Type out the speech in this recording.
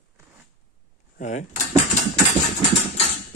Right?